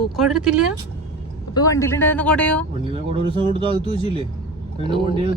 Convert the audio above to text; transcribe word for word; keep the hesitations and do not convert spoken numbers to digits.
കൊട എടുത്തില്ല? അപ്പൊ വണ്ടിയിലുണ്ടായിരുന്ന കൊടയോ? വണ്ടിയിലെ കൂടെ ഒരു ദിവസം എടുത്ത് അകത്ത് വെച്ചില്ലേ? പിന്നെ വണ്ടി.